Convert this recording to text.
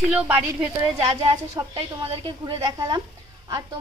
ছিল বাড়ির ভেতরে যা যা আছে সবটাই তোমাদেরকে ঘুরে দেখালাম। আর।